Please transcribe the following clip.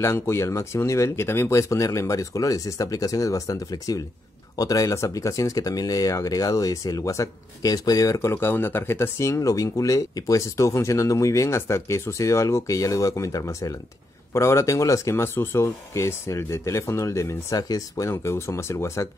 Blanco y al máximo nivel, que también puedes ponerle en varios colores. Esta aplicación es bastante flexible. Otra de las aplicaciones que también le he agregado es el WhatsApp, que después de haber colocado una tarjeta SIM lo vinculé y pues estuvo funcionando muy bien hasta que sucedió algo que ya les voy a comentar más adelante. Por ahora tengo las que más uso, que es el de teléfono, el de mensajes, bueno, aunque uso más el WhatsApp.